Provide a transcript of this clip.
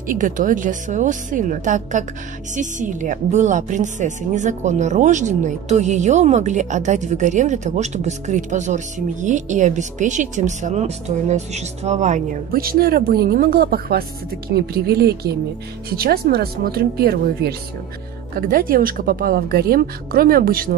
И готовить для своего сына. Так как Сесилия была принцессой незаконно рожденной, то ее могли отдать в гарем для того, чтобы скрыть позор семьи и обеспечить тем самым достойное существование. Обычная рабыня не могла похвастаться такими привилегиями. Сейчас мы рассмотрим первую версию. Когда девушка попала в гарем, кроме обычного